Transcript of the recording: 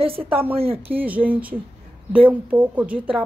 Esse tamanho aqui, gente, deu um pouco de trabalho.